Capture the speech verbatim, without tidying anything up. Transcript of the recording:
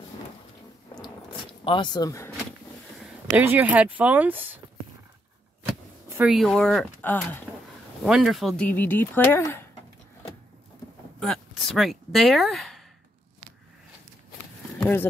It's awesome. There's your headphones for your uh, wonderful D V D player. That's right there. There's a